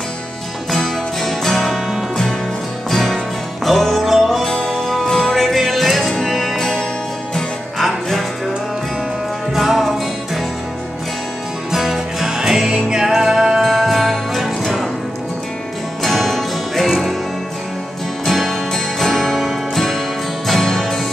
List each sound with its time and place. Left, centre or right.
0.7 s music: centre
2.9 s music: centre
4.5 s music: centre
4.7 s music: centre
5.0 s music: centre
5.3 s music: centre
9.5 s music: centre
11.7 s music: centre
16.0 s music: centre
18.2 s music: centre